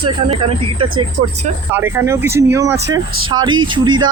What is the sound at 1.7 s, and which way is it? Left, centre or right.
Speech, centre.